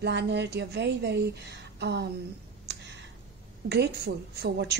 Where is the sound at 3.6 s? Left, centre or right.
Right.